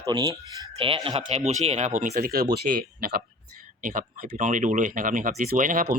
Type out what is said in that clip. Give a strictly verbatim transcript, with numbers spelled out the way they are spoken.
ตัวนี้แท้นะครับแท้บูเช่นะครับผมมีสติกเกอร์บูเช่นะครับ นี่ครับให้พี่น้องได้ดูเลยนะครับนี่ครับสีสวยนะครับผม.